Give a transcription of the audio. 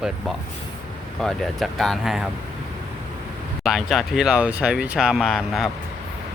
ปิดเบาะ ก็เดี๋ยวจัดการให้ครับ หลังจากที่เราใช้วิชามารนะครับ